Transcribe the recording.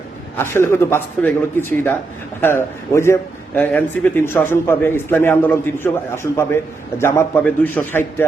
আসলে কিন্তু বাস্তবে এগুলো কিছুই না। ওই যে এনসিপি 300 আসন পাবে, ইসলামী আন্দোলন 300 আসন পাবে, জামাত পাবে 260টা।